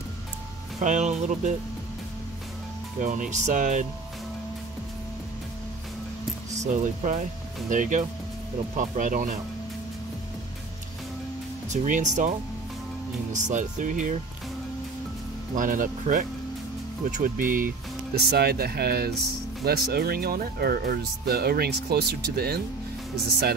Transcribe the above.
Pry on a little bit, go on each side, slowly pry, and there you go. It'll pop right on out. To reinstall, you can just slide it through here, line it up correct, which would be the side that has less O-ring on it, or the O-rings closer to the end is the side.